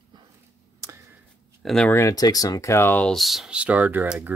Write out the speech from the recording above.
And then we're going to take some Cal's Star Dry